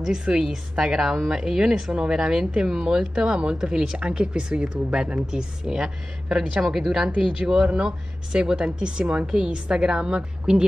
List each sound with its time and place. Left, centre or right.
0.0 s a woman's voice: centre
3.2 s a woman's voice: right